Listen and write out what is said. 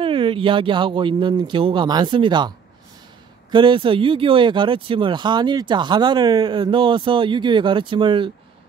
이야기하고 있는 경우가 많습니다. 그래서 유교의 가르침을 한일자 하나를 넣어서 유교의 가르침을